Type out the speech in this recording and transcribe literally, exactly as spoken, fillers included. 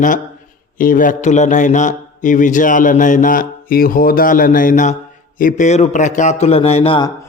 ఈ వ్యక్తులనైనా, ఈ విజయాలనైనా, ఈ హోదాలనైనా, ఈ పేరు ప్రఖ్యాతులనైనా.